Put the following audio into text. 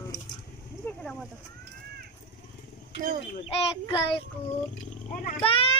Ini kena motor. Ega iku. Enak.